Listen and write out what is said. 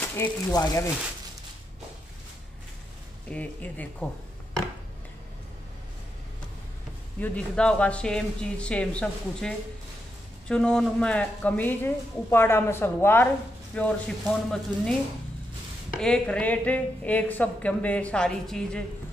एक यू आ गया भाई, ये देखो, यो दिखता होगा सेम चीज सेम सब कुछ है। चुनौन में कमीज, उपाड़ा में सलवार, प्योर शिफॉन में चुन्नी, एक रेट एक सब कम्बे सारी चीज।